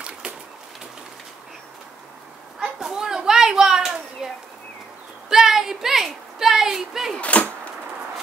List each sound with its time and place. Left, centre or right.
2.8 s a sound: centre
5.3 s speech: centre
7.2 s arrow: left